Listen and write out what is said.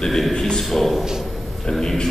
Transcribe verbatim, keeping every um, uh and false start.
Live in peaceful and mutual.